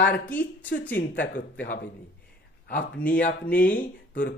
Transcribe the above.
আর কিচ্ছু চিন্তা করতে হবে নি, আপনি আপনি তোর।